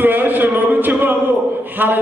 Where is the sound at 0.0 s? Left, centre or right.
Right.